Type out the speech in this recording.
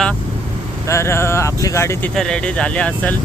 तर आपली गाडी तिथे रेडी झाली असेल.